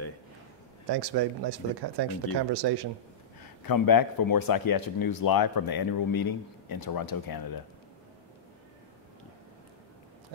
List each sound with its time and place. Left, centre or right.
0.8 s speech: right
3.6 s a man's voice: left